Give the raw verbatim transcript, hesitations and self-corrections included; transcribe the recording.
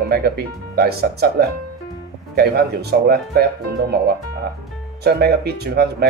Megabit，但係實質咧計翻條數咧，得一半都冇啊！啊，將 megabit 轉翻做。